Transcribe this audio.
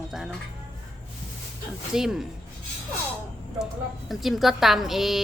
จ้าเนาะ น้ำจิ้ม น้ำจิ้มก็ตำเอ